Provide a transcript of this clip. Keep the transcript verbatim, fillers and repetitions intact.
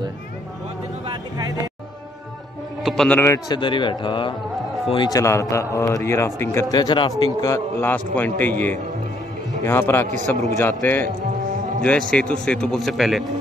बहुत दिनों बाद दिखाई दे। तो पंद्रह मिनट से इधर ही बैठा, फ़ोन ही चला रहा था। और ये राफ्टिंग करते हैं। अच्छा, राफ्टिंग का लास्ट पॉइंट है ये, यहाँ पर आके सब रुक जाते हैं जो है सेतु सेतु पुल से पहले।